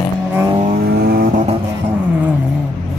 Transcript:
(no speech)